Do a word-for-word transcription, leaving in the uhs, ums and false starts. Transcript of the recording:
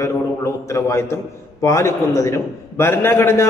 ഉത്തരവാദിത്തം പാലിക്കുന്നതിനും ഭരണഘടനാ.